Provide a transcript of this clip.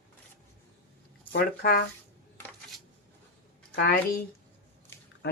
પડખા, કારી.